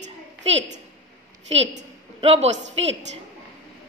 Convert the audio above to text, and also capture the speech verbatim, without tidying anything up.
Feet. Feet. Robot's feet.